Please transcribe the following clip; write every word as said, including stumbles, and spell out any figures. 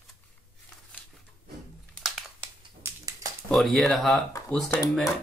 और ये रहा उस टाइम में।